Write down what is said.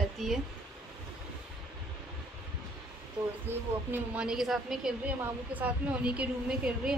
रहती है, तो इसलिए वो अपनी ममानी के साथ में खेल रही है, मामू के साथ में, उन्हीं के रूम में खेल रही है।